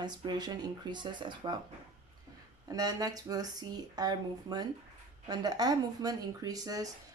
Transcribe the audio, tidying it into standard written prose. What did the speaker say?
Transpiration increases as well. And then next we'll see air movement. When the air movement increases,